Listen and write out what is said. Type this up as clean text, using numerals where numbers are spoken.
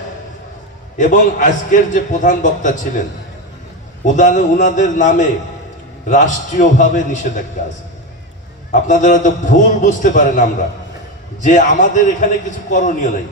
এবং আজকের যে প্রধান বক্তা ছিলেন, উনাদের নামে রাষ্ট্রীয়ভাবে নিষেধাজ্ঞা আছে। আপনাদের হয়তো ভুল বুঝতে পারেন আমরা যে আমাদের এখানে কিছু করণীয় নেই।